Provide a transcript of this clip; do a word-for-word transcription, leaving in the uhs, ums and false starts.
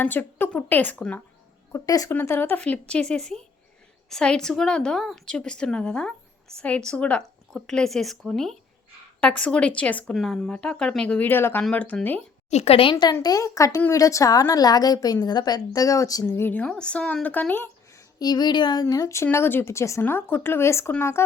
దాని చుట్టూ కుట్టేసుకున్నా. కుట్టేసుకున్న తర్వాత ఫ్లిప్ చేసేసి సైడ్స్ కూడా అదో చూపిస్తున్నా కదా, సైడ్స్ కూడా కుట్లు వేసేసుకొని టక్స్ కూడా ఇచ్చేసుకున్నా అనమాట. అక్కడ మీకు వీడియోలో కనబడుతుంది. ఇక్కడ ఏంటంటే కటింగ్ వీడియో చాలా లాగ్ అయిపోయింది కదా, పెద్దగా వచ్చింది వీడియో. సో అందుకని ఈ వీడియో నేను చిన్నగా చూపించేస్తున్నా. కుట్లు వేసుకున్నాక.